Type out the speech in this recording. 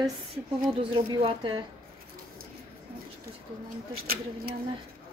Bez powodu zrobiła te... Czekajcie, tu mam też te drewniane.